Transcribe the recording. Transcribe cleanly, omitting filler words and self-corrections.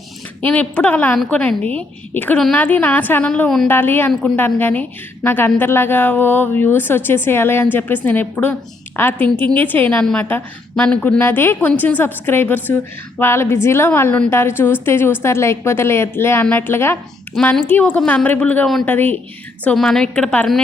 నేను ఎప్పుడు అలా అనుకోనండి. ఇక్కడ ఉన్నది నా ఛానల్లో ఉండాలి అనుకుంటాను, కానీ నాకు అందరిలాగా ఓ వ్యూస్ వచ్చేసేయాలి అని చెప్పేసి నేను ఎప్పుడు ఆ థింకింగే చేయను అనమాట. మనకున్నదే కొంచెం సబ్స్క్రైబర్స్, వాళ్ళ బిజీలో వాళ్ళు ఉంటారు, చూస్తే చూస్తారు లేకపోతే లేదులే అన్నట్లుగా మనకి ఒక మెమరబుల్గా ఉంటుంది. సో మనం ఇక్కడ పర్మనెంట్.